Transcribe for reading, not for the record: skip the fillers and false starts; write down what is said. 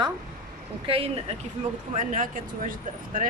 وكاين كيف ما قلت لكم انها كتواجد في طريق.